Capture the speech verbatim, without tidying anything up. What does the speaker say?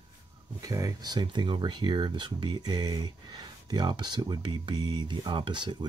Okay, same thing over here. This would be A, the opposite would be B, the opposite would